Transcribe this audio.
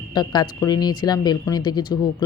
কাজ করে নিয়েছিলাম, বেলকনিতে কিছু হুক।